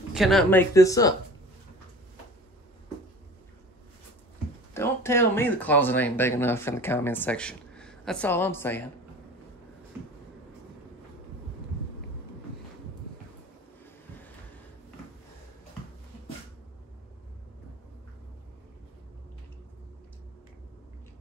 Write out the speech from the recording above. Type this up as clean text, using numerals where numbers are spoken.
Cannot make this up. Don't tell me the closet ain't big enough in the comment section. That's all I'm saying.